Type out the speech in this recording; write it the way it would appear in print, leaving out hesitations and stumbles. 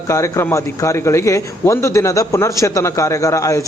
ಕಾರ್ಯಕ್ರಮಾಧಿಕಾರಿಗಳಿಗೆ ಒಂದು ದಿನದ ಪುನರ್ಚೇತನ ಕಾರ್ಯಾಗಾರ.